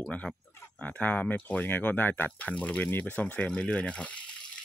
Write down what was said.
นะครับ ถ้าไม่พอยังไงก็ได้ตัดพันธุ์บริเวณนี้ไปซ่อมแซมเรื่อยๆนะครับ